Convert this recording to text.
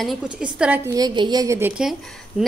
यानी कुछ इस तरह की ये गई है, ये देखें।